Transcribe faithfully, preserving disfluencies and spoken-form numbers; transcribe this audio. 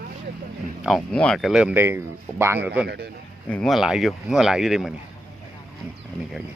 อืมเอ้างัวก็เริ่มได้บางแล้วต้น อืมงัวหลายอยู่งัวหลายอยู่ได้มื้อนี้ อืมอันนี้ก็